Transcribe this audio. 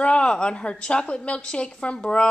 On her chocolate milkshake from